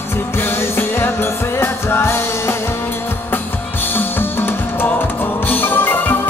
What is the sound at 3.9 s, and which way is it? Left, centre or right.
Music, left.